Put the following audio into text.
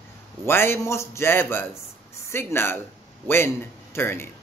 Why must drivers signal when turning?